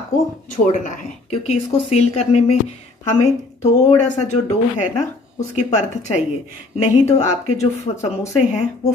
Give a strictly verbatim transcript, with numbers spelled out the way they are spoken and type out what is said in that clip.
आपको छोड़ना है, क्योंकि इसको सील करने में हमें थोड़ा सा जो डो है ना उसकी परत चाहिए, नहीं तो आपके जो समोसे हैं वो।